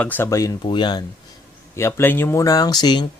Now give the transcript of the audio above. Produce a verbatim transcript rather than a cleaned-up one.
Pagsabayin po yan. I-apply nyo muna ang zinc.